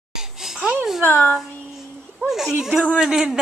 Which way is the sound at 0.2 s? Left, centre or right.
Centre.